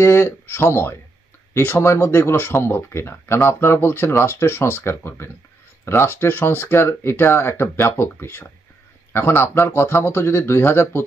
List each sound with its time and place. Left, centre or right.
0.0 s speech: left